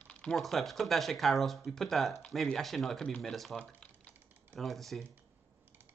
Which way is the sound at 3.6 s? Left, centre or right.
Centre.